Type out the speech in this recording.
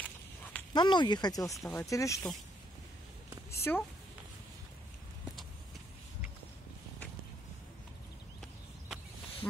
На ноги хотел вставать или что? Все?